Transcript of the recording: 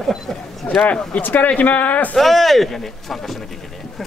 じゃあ1からいきます。はい。参加しなきゃいけない。